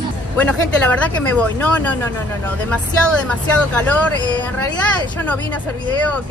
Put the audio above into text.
Bueno, gente, la verdad que me voy. No, no, no, no, no, no. Demasiado, demasiado calor. En realidad yo no vine a hacer video.